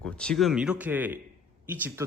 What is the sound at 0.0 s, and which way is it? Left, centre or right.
Speech, centre.